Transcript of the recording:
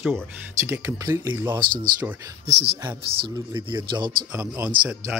Store, to get completely lost in the store. This is absolutely the adult on-set.